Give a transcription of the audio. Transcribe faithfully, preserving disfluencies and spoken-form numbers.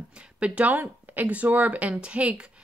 But don't absorb and take.